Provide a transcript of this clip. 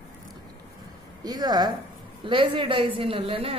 ಈಗ ಲೇಜಿ ಡೈಸಿನಲ್ಲೇ.